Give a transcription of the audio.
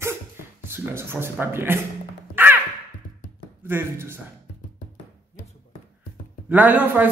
Sous la souffrance, c'est pas bien. Ah! Vous avez vu tout ça? L'argent facile.